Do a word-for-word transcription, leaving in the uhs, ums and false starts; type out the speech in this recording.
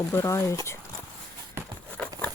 Обирають.